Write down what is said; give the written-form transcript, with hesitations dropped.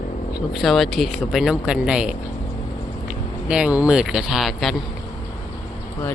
ศุกร์เสาร์อาทิตย์ก็ไปนำกันได้ แลงมืดก็ท่ากัน เพื่อ